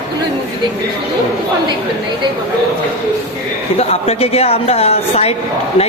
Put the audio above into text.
সবগুলোই মুভি দেখবেন, শুধু তুফান দেখবেন না, এটাই বলা হচ্ছে। কিন্তু আপনাকে কি আমরা সাইড।